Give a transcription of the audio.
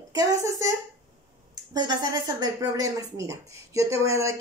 ¿Qué vas a hacer? Pues vas a resolver problemas. Mira, yo te voy a dar aquí.